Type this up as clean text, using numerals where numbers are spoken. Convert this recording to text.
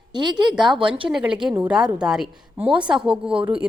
ಈಗೀಗ ವಂಚನೆಗಳಿಗೆ ನೂರಾರು ದಾರಿ. ಮೋಸ ಹೋಗುವವರು.